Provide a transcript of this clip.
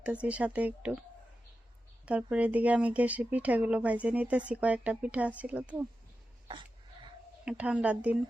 সাথে একটু। তারপরে এদিকে আমি গ্যাসে পিঠাগুলো ভাজে নিতেছি, কয়েকটা পিঠা ছিল তো ঠান্ডার দিন।